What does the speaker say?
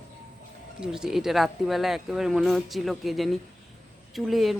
এটা রাত্রিবেলা একেবারে মনে হচ্ছিল কে জানি চুলের।